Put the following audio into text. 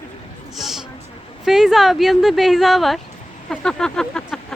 Feyza, yanında Beyza var.